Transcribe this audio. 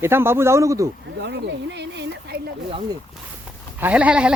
ए थांब बाबू, जाऊ नको तू. हा, ह्याला ह्याला ह्याला.